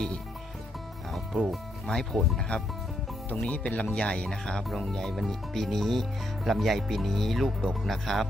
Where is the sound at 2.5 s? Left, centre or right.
Left; by 8.3 s centre.